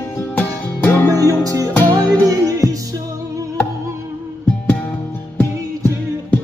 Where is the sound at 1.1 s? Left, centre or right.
Right.